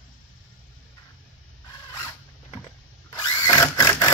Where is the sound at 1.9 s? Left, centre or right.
Centre.